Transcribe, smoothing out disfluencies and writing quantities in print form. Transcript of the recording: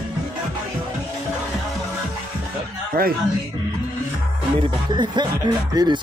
Hey, I made it back. It is.